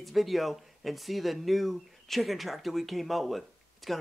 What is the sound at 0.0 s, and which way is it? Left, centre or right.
Speech, centre.